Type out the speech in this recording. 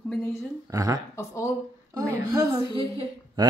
Combination of all. Maybe it's